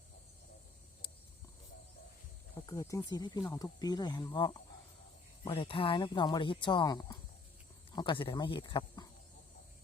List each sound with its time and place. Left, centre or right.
2.6 s speech: centre